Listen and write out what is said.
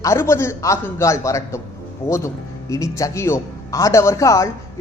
60 ஆகுங்கால் வரட்டும், போதும் இனி சகியோம் ஆடவர்கள்.